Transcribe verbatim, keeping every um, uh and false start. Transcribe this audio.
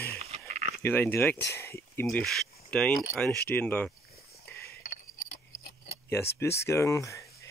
Hier ist ein direkt im Gestein anstehender Jaspisgang.